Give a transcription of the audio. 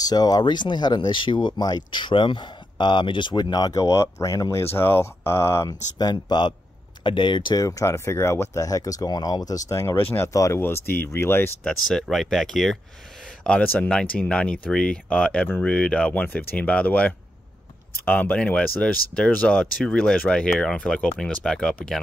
So I recently had an issue with my trim. It just would not go up randomly as hell. Spent about a day or two trying to figure out what the heck is going on with this thing. Originally, I thought it was the relays that sit right back here. That's a 1993 Evinrude 115, by the way. But anyway, so there's two relays right here. I don't feel like opening this back up again.